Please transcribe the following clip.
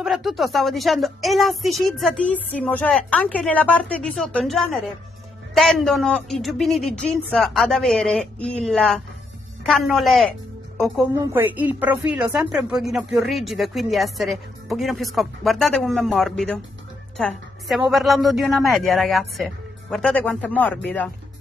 Soprattutto stavo dicendo elasticizzatissimo, cioè anche nella parte di sotto in genere tendono i giubbini di jeans ad avere il cannolè o comunque il profilo sempre un pochino più rigido e quindi essere un pochino più scomodo. Guardate come è morbido, cioè stiamo parlando di una media, ragazze, guardate quanto è morbida.